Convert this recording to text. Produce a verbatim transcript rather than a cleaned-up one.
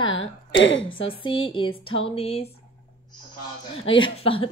So C is Tony's Father. Oh, yeah, father.